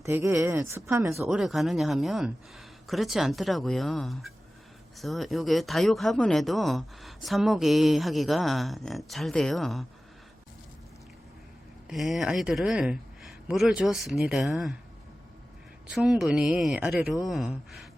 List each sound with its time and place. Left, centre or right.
0.0 s speech: centre
1.1 s speech: centre
11.9 s speech: centre
15.9 s speech: centre